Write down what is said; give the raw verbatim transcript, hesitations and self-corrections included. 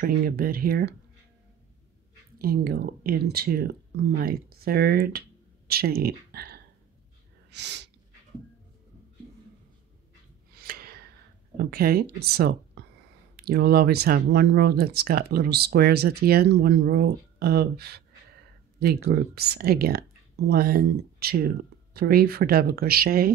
A bit here and go into my third chain. Okay, so you will always have one row that's got little squares at the end, one row of the groups. Again, one, two, three for double crochet.